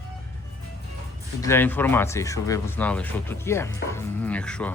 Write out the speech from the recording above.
Для інформації, щоб ви знали, що тут є. Якщо